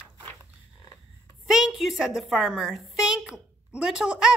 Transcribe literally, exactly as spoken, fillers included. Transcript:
Thank you, said the farmer. Thank little F.